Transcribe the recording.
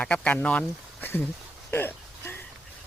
กับก๋านนอน